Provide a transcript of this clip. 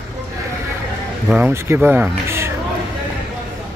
Vamos que vamos.